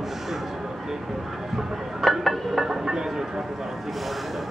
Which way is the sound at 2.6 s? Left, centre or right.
Centre.